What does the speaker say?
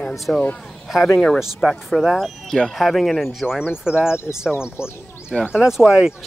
And so having a respect for that, having an enjoyment for that is so important. And that's why